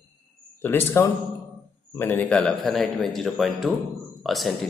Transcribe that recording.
तो least count मैंने निकाला फ़ारेनहाइट में 0.2 और।